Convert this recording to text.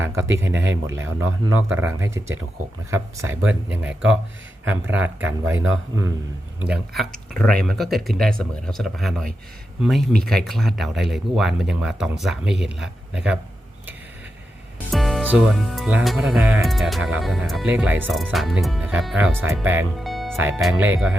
างก็ติ๊กให้หมดแล้วเนาะนอกตารางให้ 7766 นะครับ สายเบิ้ลยังไงก็ห้ามพลาดกันไว้เนาะ ยังอะไรมันก็เกิดขึ้นได้เสมอนะครับสำหรับฮานอย ไม่มีใครคลาดเดาได้เลยเมื่อวานมันยังมาตองสามให้เห็นละนะครับ ส่วนลาวพัฒนาแนวทางลาวพัฒนาครับเลขไหล 231 นะครับอ้าวสายแปลงเลขก็